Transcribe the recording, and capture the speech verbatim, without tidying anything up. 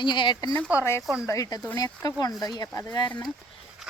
ഏട്ടനെ കുറേ കൊണ്ടുപോയിട്ട് തുണിയൊക്കെ കൊണ്ടുപോയി. അപ്പം അത് കാരണം.